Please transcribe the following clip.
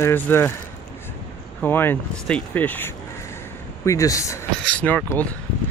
There's the Hawaiian state fish. We just snorkeled.